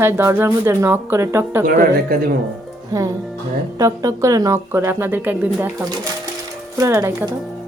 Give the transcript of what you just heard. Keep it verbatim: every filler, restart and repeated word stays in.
দরজার মধ্যে নক করে, টক টক করে। রেখা দিব। হ্যাঁ। হ্যাঁ। টক টক করে নক করে। আপনাদেরকে একদিন দেখাবো। পুরো ডাইকা দাও।